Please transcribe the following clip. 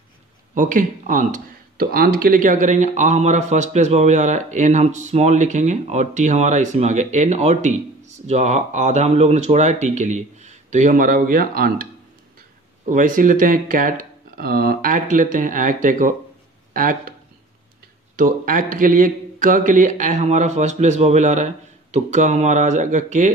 Okay, aunt. तो aunt के लिए क्या करेंगे, आ हमारा first place vowel आ रहा है, एन हम स्मॉल लिखेंगे और टी हमारा इसमें आ गया, एन और टी जो आधा हम लोग ने छोड़ा है टी के लिए, तो ये हमारा हो गया आंट। वैसे लेते हैं कैट, एक्ट लेते हैं, एक्ट एक एक्ट, तो एक्ट के लिए क के लिए ए हमारा first place vowel आ रहा है, तो क हमारा आ जाएगा के।